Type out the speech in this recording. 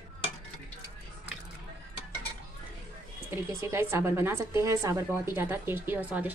इस तरीके से गाइस सांभर बना सकते हैं। सांभर बहुत ही ज़्यादा टेस्टी और स्वादिष्ट।